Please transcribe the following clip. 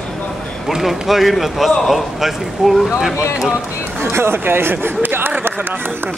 Kun on kaira taas alkaisin kulkematon. Okei. Mikä arvosana?